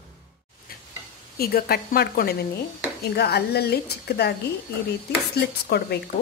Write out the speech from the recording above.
ಈಗ ಕಟ್ ಮಾಡ್ಕೊಂಡಿದ್ದೀನಿ. ಈಗ ಅಲ್ಲಲ್ಲಿ ಚಿಕ್ಕದಾಗಿ ಈ ರೀತಿ ಸ್ಲಿಟ್ಸ್ ಕೊಡಬೇಕು.